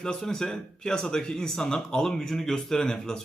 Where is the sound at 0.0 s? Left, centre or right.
Centre.